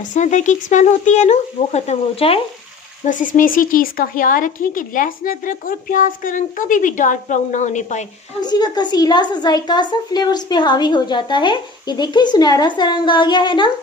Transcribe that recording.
लहसुन अदरक की स्मेल होती है ना, वो ख़त्म हो जाए। बस इसमें इसी चीज़ का ख्याल रखें कि लहसुन अदरक और प्याज का रंग कभी भी डार्क ब्राउन ना होने पाए। उसी का कसीला सा जायका सब फ्लेवर्स पे हावी हो जाता है। ये देखिए सुनहरा सा रंग आ गया है ना।